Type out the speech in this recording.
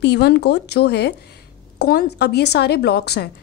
P1 को जो है कौन, अब ये सारे ब्लॉक्स हैं।